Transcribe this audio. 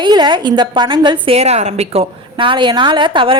கையில இந்த பணங்கள் சேர ஆரம்பிக்கும். நாளைய நாளை தவற.